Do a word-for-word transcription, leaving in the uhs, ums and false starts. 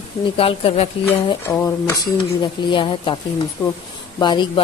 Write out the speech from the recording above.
निकाल कर रख लिया है और मशीन भी रख लिया है ताकि हम इसको बारीक।